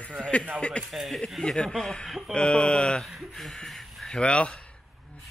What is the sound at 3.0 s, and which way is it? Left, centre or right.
Speech, centre.